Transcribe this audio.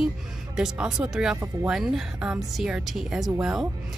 There's also a 3 off of 1 CRT as well.